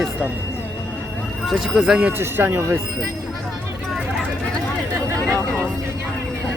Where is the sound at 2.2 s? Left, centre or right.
Right.